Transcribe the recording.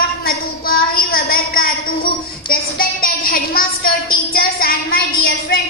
Rahmatullahi wa barakatuhu. Respected headmaster, teachers and my dear friends.